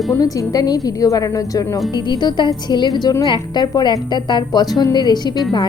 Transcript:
কোনো চিন্তা নেই ভিডিও বানানোর জন্য। দিদি তো তার ছেলের জন্য একটার পর একটা তার পছন্দের রেসিপি।